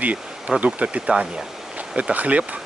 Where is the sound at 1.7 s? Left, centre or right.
Right.